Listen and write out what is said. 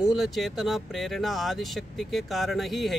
मूल चेतना प्रेरणा आदिशक्ति के कारण ही है।